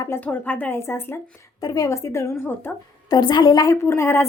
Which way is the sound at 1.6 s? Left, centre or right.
Left.